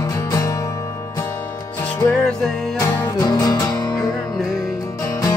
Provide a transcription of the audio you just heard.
She swears they all know her name.